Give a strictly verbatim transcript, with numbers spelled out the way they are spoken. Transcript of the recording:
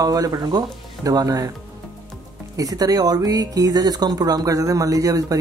Power वाले button को दबाना है। इसी तरह और भी कीज़ है जिसको हम प्रोग्राम कर सकते हैं। मान लीजिए अब इस बार।